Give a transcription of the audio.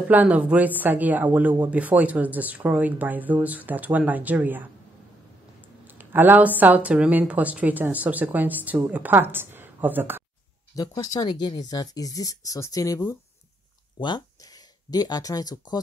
Plan of great Sir Awolowo before it was destroyed by those that want Nigeria. Allow South to remain prostrate and subsequent to a part of the. The question again is that, is this sustainable? Well, they are trying to cut.